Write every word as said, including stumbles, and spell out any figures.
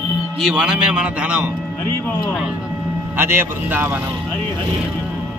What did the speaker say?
ఈ వనమే మన ధనం, అదే బృందావనం.